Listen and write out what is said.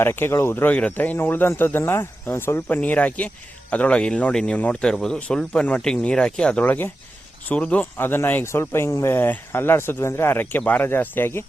ರೆಕ್ಕೆಗಳು ಉದುರೋಗಿರುತ್ತೆ. ಇನ್ನು ಉಳಿದಂಥದ್ದನ್ನು ಒಂದು ಸ್ವಲ್ಪ ನೀರು ಹಾಕಿ ಅದರೊಳಗೆ, ಇಲ್ಲಿ ನೋಡಿ ನೀವು ನೋಡ್ತಾ ಇರ್ಬೋದು, ಸ್ವಲ್ಪ ಮಟ್ಟಿಗೆ ನೀರು ಹಾಕಿ ಅದರೊಳಗೆ ಸುರಿದು ಅದನ್ನು ಈಗ ಸ್ವಲ್ಪ ಹಿಂಗೆ ಅಲ್ಲಾಡ್ಸಿದ್ವಿ ಅಂದರೆ ಆ ರೆಕ್ಕೆ ಭಾರ ಜಾಸ್ತಿ ಆಗಿ.